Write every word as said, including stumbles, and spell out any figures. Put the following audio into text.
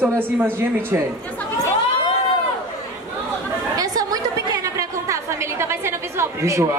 São das rimas de Michelle. Eu sou pequena. Eu sou muito pequena pra contar, família, então vai ser no visual primeiro. Visual.